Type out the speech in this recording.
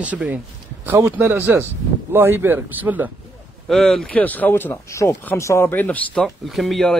70. خوتنا العزاز الله يبارك، بسم الله. الكاس خوتنا شوب 45 في 6، الكمية.